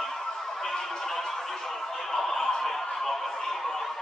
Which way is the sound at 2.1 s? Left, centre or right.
Centre.